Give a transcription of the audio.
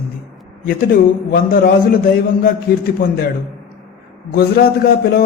ఇతడు 100 రాజుల దైవంగా కీర్తి పొందాడు. గుజరాత్గా పిలువ.